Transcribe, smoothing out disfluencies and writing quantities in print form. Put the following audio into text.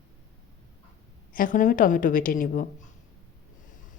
এখন আমি টমেটো বেটে নিব।